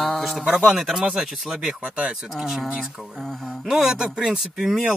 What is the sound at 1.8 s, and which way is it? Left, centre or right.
Speech, right.